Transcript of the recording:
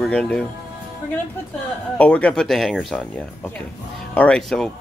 We're going to do? We're going to put the... Oh, we're going to put the hangers on, yeah. Okay. Yeah. All right, so.